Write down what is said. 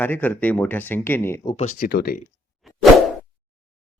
कार्यकर्ते मोठ्या संख्येने उपस्थित होते.